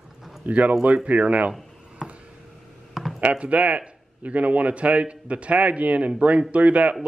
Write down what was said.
You got a loop here now. After that, you're going to want to take the tag end and bring through that